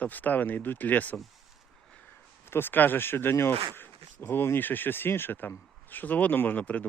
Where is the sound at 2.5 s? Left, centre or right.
Left.